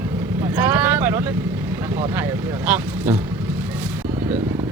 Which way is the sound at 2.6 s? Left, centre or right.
Centre.